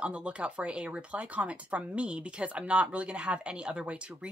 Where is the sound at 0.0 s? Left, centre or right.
Right.